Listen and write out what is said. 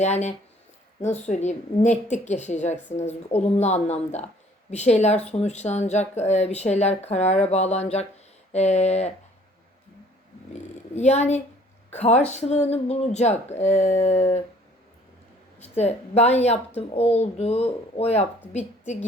Yani nasıl söyleyeyim, netlik yaşayacaksınız olumlu anlamda. Bir şeyler sonuçlanacak, bir şeyler karara bağlanacak. Yani karşılığını bulacak. İşte ben yaptım, oldu, o yaptı, bitti.